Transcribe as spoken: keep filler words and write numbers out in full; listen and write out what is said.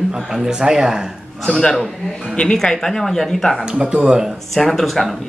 Panggil saya. Sebentar Om, ini kaitannya sama Yanita kan? Betul. Jangan teruskan Om.